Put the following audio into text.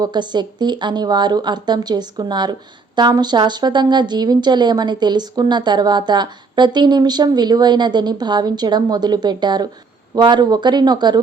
ఒక శక్తి అని వారు అర్థం చేసుకున్నారు. తాము శాశ్వతంగా జీవించలేమని తెలుసుకున్న తర్వాత ప్రతి నిమిషం విలువైనదని భావించడం మొదలుపెట్టారు. వారు ఒకరినొకరు.